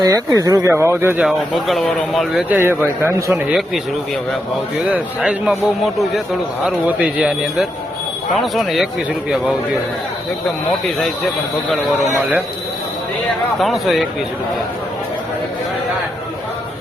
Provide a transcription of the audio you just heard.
21 રૂપિયા ભાવ થયો છે. આવો બગડવાળો માલ વેચે છે ભાઈ, 321 રૂપિયા ભાવ થયો છે. સાઈઝમાં બહુ મોટું છે, થોડુંક સારું હોતી છે આની અંદર. 321 રૂપિયા ભાવ થયો છે. એકદમ મોટી સાઈઝ છે, પણ બગડવાળો માલ છે. 321 રૂપિયા.